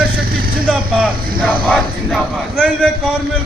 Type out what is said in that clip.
శెట్టి జిందాబాద్. Railway కార్మికుల.